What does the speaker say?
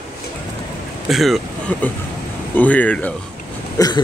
Weirdo.